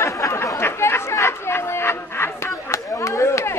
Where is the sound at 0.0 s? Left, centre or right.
Left.